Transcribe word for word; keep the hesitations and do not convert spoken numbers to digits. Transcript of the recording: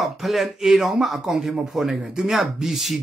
Plan A တော့မှအကောင့်ထဲမဖော်နိုင်ခင်သူများ B C။